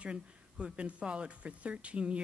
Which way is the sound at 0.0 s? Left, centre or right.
Right.